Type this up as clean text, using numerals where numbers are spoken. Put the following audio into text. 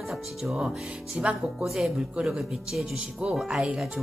섭취죠. 집안 곳곳에 물그릇을 배치해 주시고 아이가